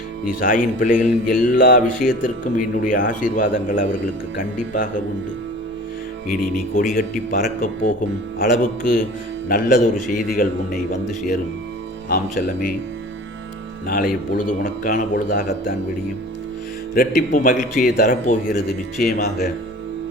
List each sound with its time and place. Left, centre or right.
0.3 s a man's voice: left
6.2 s a man's voice: left
12.0 s a man's voice: left
13.8 s a man's voice: left
16.9 s a man's voice: left